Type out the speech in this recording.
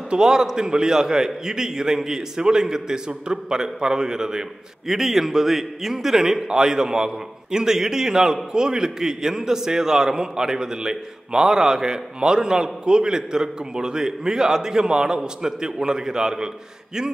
துவாரத்தின் வழியாக இடி இறங்கி சிவலிங்கத்தை சுற்று பரவுகிறது. இடி என்பது இந்திரனின் ஆயுதமாகும். இந்த இடியினால் கோவிலுக்கு எந்த சேதாரமும் அடைவதில்லை. மாறாக மறுநாள் கோவிலை திறக்கும் பொழுது மிக அதிகமான உஷ்ணத்தை உணர்கிறார்கள். இந்த